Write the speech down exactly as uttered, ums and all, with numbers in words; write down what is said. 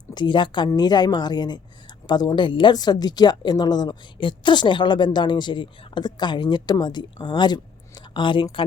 തീരാ കണ്ണീരായി മാറിയേനെ. അപ്പം അതുകൊണ്ട് എല്ലാവരും ശ്രദ്ധിക്കുക എന്നുള്ളതാണ്. എത്ര സ്നേഹമുള്ള ബന്ധമാണെങ്കിലും ശരി, അത് കഴിഞ്ഞിട്ട് മതി. ആരും ആരെയും.